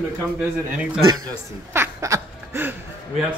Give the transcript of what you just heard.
To come visit anytime, Justin. We have